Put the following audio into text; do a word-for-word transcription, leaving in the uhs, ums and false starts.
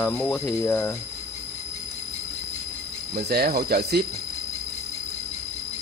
Mua thì mình sẽ hỗ trợ ship.